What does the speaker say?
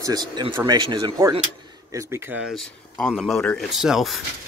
This information is important is because on the motor itself,